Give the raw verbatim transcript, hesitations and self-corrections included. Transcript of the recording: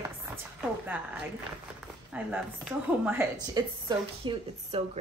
Tote bag. I love so much. It's so cute. It's so great.